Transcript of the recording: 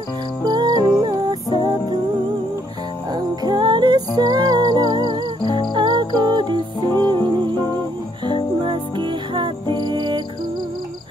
Pernah satu, engkau di sana, aku di sini, meski hatiku.